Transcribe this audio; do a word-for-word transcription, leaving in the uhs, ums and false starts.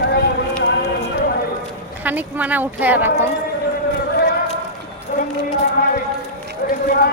খানিক মানা উঠায় রাখো।